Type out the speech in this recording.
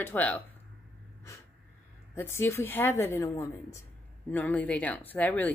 12. Let's see if we have that in a woman's. Normally they don't. So that really